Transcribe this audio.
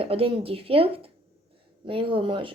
Один дефект. Ми його можемо.